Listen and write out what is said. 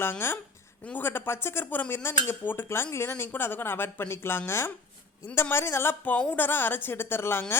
உங்கள்கிட்ட பச்சை கற்பூரம் இருந்தால் நீங்கள் போட்டுக்கலாங்க, இல்லைன்னா நீங்கள் கூட அதை கூட அவாய்ட் பண்ணிக்கலாங்க. இந்த மாதிரி நல்லா பவுடராக அரைச்சி எடுத்துடலாங்க.